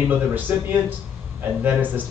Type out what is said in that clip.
Of the recipient, and then it's this.